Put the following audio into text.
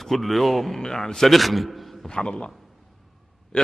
كل يوم يعني سلخني، سبحان الله.